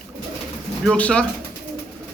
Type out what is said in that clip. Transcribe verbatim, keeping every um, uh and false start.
Yoksa.